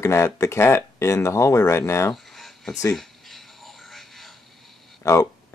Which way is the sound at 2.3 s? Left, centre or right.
Centre.